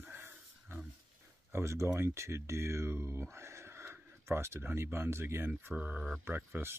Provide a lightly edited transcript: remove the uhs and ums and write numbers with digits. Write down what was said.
I was going to do frosted honey buns again for breakfast.